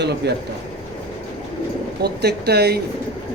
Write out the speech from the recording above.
হলো পেয়ারটা, প্রত্যেকটাই।